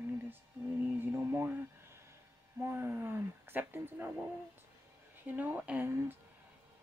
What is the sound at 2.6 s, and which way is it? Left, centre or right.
A woman's voice, right.